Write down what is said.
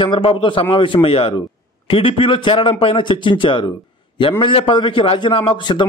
చంద్రబాబుతో సమావేశమయ్యారు. టీడీపీలో చేరడంపైన చర్చించారు. ఎమ్మెల్యే పదవికి రాజీనామాకు సిద్ధం.